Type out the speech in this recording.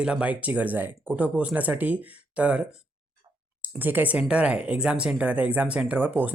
तिला बाईकची गरज आहे. कुठं पोहोचण्यासाठी? तर जे काही सेंटर आहे, एक्झाम सेंटर आहे, त्या एक्झाम सेंटरवर पोहोचण्यासाठी.